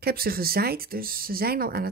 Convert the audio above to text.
Ik heb ze gezaaid, dus ze zijn al aan het